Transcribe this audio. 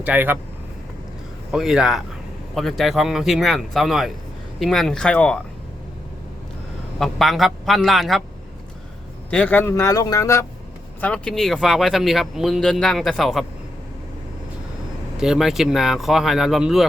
ใจครับ ของอีหลาความตั้งใจของทีมงานสาวหน่อยทีมงานไข่อ้อ ปังๆครับพันล้านครับ เจอกันนาโลกนางนะครับสำหรับคลิปนี้ก็ฝากไว้สำนี้ครับมึงเดินทางแต่เสาครับ เจอไหมคลิปหน้าขอให้เราร่ำรวย